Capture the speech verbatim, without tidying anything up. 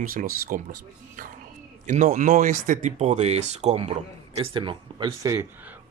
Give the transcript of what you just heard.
En los escombros. No, no este tipo de escombro. Este no. Este